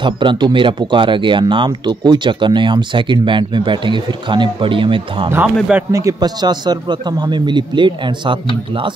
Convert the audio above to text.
था, परंतु मेरा पुकारा गया नाम, तो कोई चक्कर नहीं, हम सेकंड बैंड में बैठेंगे फिर खाने बढ़िया में धाम। धाम में बैठने के पश्चात सर्वप्रथम हमें मिली प्लेट एंड साथ में गिलास।